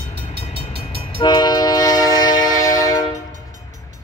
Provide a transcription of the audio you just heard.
(no speech)